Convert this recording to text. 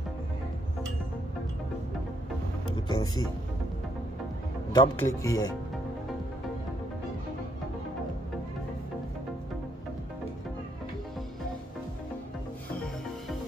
You can see. Double click here.